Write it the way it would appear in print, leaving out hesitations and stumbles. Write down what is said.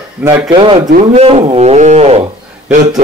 Na cama do meu vô. Eu tô.